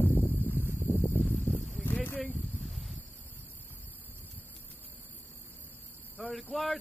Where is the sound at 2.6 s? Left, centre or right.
Centre.